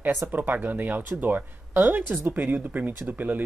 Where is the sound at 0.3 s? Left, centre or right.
Right.